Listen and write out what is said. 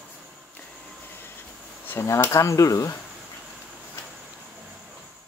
Saya nyalakan dulu.